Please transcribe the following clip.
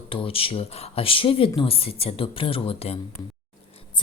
Оточує, а що відноситься до природи?